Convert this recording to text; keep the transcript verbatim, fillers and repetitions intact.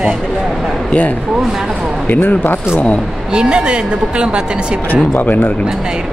ஏன் போவோம், மேலே போவோம். என்னென்னு பார்த்துருவோம். என்னது இந்த புக்கெல்லாம் பார்த்து என்ன செய்ய போறேன்? சும்மா பாப்பா என்ன இருக்குன்னு. வேண்டாம்.